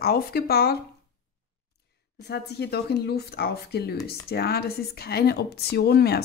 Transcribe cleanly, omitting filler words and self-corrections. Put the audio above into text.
Aufgebaut. Das hat sich jedoch in Luft aufgelöst, ja, das ist keine Option mehr.